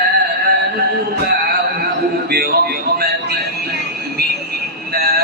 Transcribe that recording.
آمنوا معه برحمة منا.